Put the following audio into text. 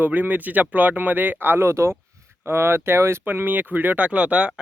ढोबळी मिरचीच्या प्लॉटमध्ये आलो होतो, त्यावेळेस पण मी एक व्हिडिओ टाकला होता.